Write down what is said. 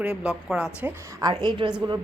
করে ব্লক করা আছে। আর এই ড্রেসগুলোর।